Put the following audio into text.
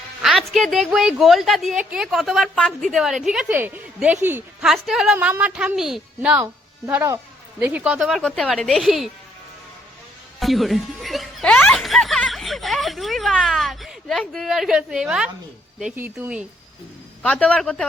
আজকে দেখবো এই গোলটা দিয়ে কে কতবার পাক দিতে পারে, ঠিক আছে? দেখি, ফার্স্টে হলো মাম্মা ঠাম্মি, নাও ধরো, দেখি কতবার করতে পারে, দেখি। দুইবার, দেখ দুইবার করছে। এবার দেখি তুমি কতবার করতে।